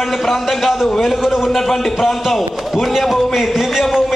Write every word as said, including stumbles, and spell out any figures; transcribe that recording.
ప్రాంతం కాదు, వెలుగులు ఉన్నటువంటి ప్రాంతం, పుణ్యభూమి, దివ్యభూమి.